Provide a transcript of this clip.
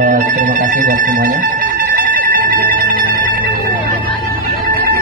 Terima kasih buat semuanya.